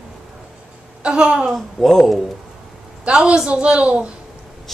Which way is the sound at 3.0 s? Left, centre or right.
Right.